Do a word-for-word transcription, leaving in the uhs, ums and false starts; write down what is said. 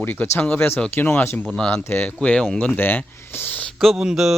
우리 거창읍에서 귀농하신 분한테 구해 온 건데 그분들.